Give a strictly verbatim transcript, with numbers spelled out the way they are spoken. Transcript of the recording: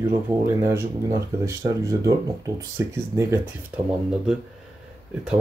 Europower Enerji bugün arkadaşlar yüzde dört nokta otuz sekiz negatif tamamladı. E, tamam.